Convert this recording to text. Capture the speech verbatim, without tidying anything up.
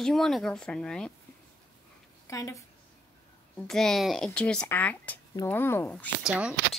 You want a girlfriend, right? Kind of. Then just act normal. Don't.